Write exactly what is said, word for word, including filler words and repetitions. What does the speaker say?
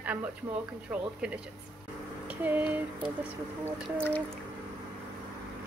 And much more controlled conditions. Okay, fill this with water.